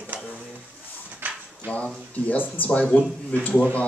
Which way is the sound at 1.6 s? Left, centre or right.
Left.